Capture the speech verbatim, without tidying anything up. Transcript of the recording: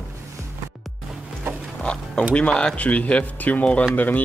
Uh, we might actually have two more underneath.